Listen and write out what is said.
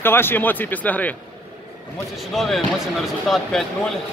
Ваші емоції після гри? Емоції чудові, емоції на результат 5-0.